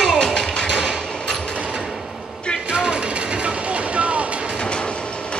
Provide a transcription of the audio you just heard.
Get down! Get the fuck down!